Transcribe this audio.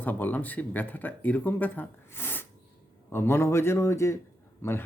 বললাম, সেই ব্যথাটা এরকম ব্যথা মনে হয় যেন ওই যে মানে।